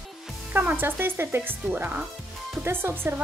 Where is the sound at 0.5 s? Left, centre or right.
Right.